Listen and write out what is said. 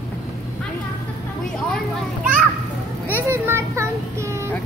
We are. This is my pumpkin.